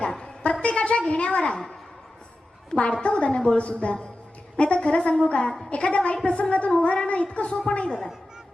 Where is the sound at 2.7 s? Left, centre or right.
Left.